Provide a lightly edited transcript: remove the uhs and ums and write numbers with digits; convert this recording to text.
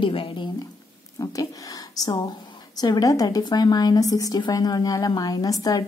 Divide ചെയ്യുന്നത്. Okay, so ഇവിടെ 35 minus 65 എന്ന് പറഞ്ഞാൽ മൈനസ് 30.